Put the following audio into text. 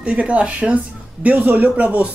Teve aquela chance, Deus olhou pra você.